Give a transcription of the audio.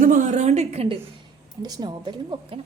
മാറാണ്ട് നിൽക്കണ്ട്. എന്റെ സ്നോബെല്ലും കൊക്കണം.